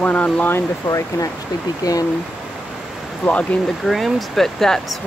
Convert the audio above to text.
Online before I can actually begin vlogging the grooms, but that's